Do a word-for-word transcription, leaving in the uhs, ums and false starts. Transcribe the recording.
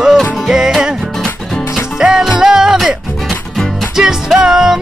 Oh yeah. She said, I love you just for